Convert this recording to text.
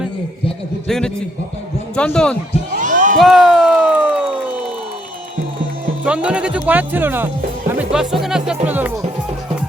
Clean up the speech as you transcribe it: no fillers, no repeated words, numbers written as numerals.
দেখে নিচ্ছি চন্দন, গোল! চন্দনে কিছু করার ছিল না। আমি দর্শকের নাচটা তুলে ধরবো।